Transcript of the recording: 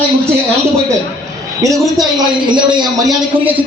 குடிச்சு இறந்து போயிட்டார். இது குறித்து எங்களுடைய மரியாதைக்குரிய.